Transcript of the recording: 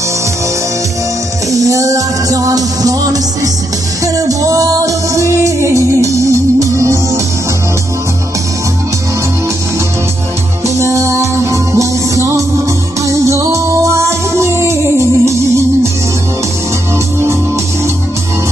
Give me a lifetime of promises and a world of dreams. Give me a life, one song, I know what it means.